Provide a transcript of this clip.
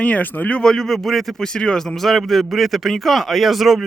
Звісно, Люба любить бурити по-серйозному. Зараз буде бурити пенька, а я зроблю.